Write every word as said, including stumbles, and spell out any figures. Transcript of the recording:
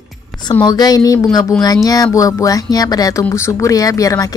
Semoga ini bunga-bunganya, buah-buahnya pada tumbuh subur ya, biar makin